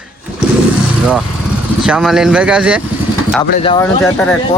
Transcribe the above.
જો શ્યામા લઈને ભેગા છે. આપણે જવાનું છે અત્યારે.